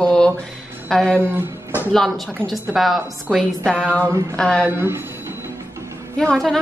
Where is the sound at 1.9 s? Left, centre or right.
Centre.